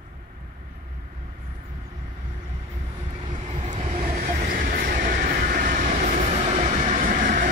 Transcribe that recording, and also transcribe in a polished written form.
(no speech)